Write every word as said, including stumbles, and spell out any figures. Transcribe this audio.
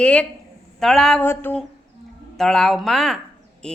એક તળાવ હતું. તળાવમાં.